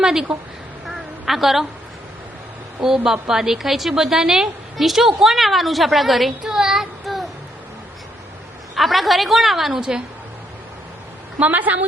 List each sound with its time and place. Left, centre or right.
0.0 s a woman's voice: centre
2.8 s a woman's voice: centre
6.4 s child singing: centre
8.7 s a woman's voice: centre
11.3 s a woman's voice: right